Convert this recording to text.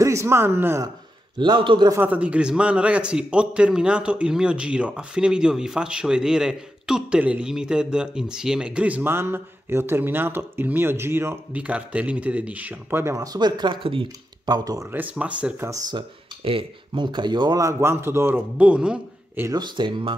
Griezmann, l'autografata di Griezmann. Ragazzi, ho terminato il mio giro. A fine video vi faccio vedere tutte le limited insieme. Griezmann, e ho terminato il mio giro di carte limited edition. Poi abbiamo la super crack di Pau Torres, Masterclass e Moncayola, guanto d'oro Bonu e lo stemma.